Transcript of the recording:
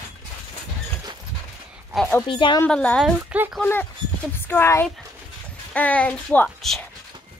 It'll be down below. Click on it, subscribe, and watch.